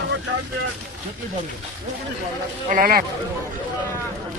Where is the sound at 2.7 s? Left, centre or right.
Right.